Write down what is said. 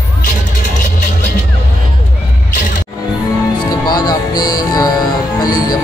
उसके बाद आपने पहले।